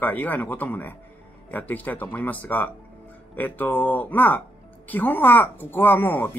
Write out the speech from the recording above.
以外のこともね、やっていきたいと思いますが、まあ、基本は、ここはもう